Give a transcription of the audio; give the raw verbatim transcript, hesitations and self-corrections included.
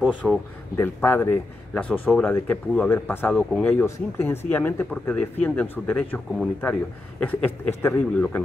Esposo, del padre, la zozobra de qué pudo haber pasado con ellos, simple y sencillamente porque defienden sus derechos comunitarios. Es, es, es terrible lo que nos